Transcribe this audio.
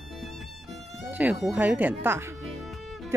这壶还有点大。